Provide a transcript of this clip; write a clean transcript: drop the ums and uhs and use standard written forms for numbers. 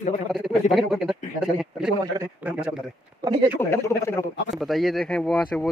बताइए, देखें वहाँ से वो।